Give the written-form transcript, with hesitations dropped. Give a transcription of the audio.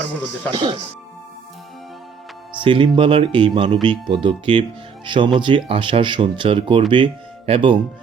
মূল উদ্দেশ্য আর কিছু না। সেলিম বালার এই মানবিক পদক্ষেপ সমাজে আশার সঞ্চার করবে এবং